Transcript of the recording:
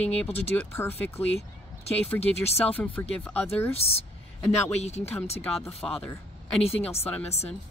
Being able to do it perfectly. Okay, forgive yourself and forgive others. And that way you can come to God the Father. Anything else that I'm missing?